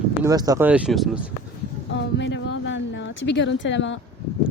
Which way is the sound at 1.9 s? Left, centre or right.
Left.